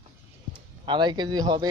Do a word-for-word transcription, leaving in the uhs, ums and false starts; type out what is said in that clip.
আড়াই কেজি হবে।